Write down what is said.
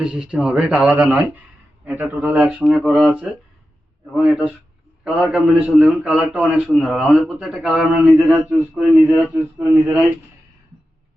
System হবে, এটা আলাদা নয়, এটা টোটাল একসঙ্গে করা আছে। এবং এটা কালার কম্বিনেশন দেখুন, কালারটা অনেক সুন্দর হবে। আমাদের প্রত্যেকটা কালার আমরা নিজেরা চুজ করে নিজেরাই।